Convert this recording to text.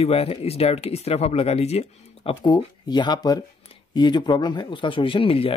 Wire है इस diode के इस तरफ आप लगा लीजिए, आपको यहाँ पर ये जो प्रॉब्लम है उसका सॉल्यूशन मिल जाएगा।